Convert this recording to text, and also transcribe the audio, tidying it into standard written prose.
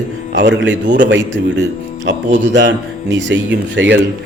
அவர்களை தூர வைத்துவிடு. அப்போதுதான் நீ செய்யும் செயல்.